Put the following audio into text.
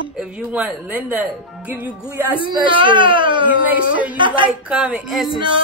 If you want Linda give you Gouyad special, you make sure you like, comment, and subscribe.